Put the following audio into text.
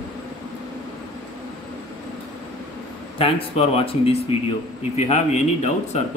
Thanks for watching this video. If you have any doubts or